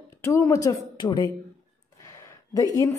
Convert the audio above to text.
Too much of today. The